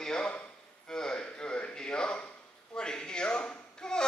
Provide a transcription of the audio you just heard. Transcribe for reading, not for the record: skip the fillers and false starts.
Heel. Good, good. Heel. Woody, heel. Good.